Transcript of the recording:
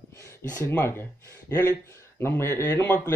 ಈ ಸಿನಿಮಾಗೆ? ಹೇಳಿ. ನಮ್ಮ ಹೆಣ್ಮಕ್ಳು.